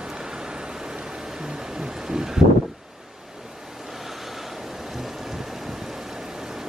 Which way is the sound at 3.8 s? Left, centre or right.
Centre.